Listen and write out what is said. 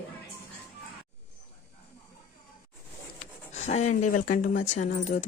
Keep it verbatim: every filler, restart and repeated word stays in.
Hi అండి, welcome to my channel Jyothi.